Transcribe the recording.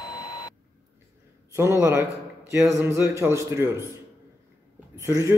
Son olarak cihazımızı çalıştırıyoruz. Sürücü.